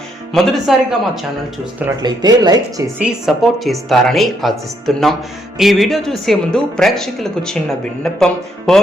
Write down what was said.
మొదటిసారిగా మా ఛానల్ చూస్తున్నట్లయితే లైక్ చేసి సపోర్ట్ చేస్తారని ఆశిస్తున్నాం. ఈ వీడియో చూసే ముందు ప్రేక్షకులకు చిన్న విన్నపం.